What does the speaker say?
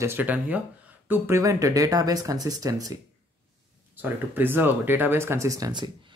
Just written here to prevent database consistency. Sorry, to preserve database consistency.